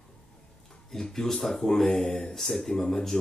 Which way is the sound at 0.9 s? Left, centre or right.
Centre.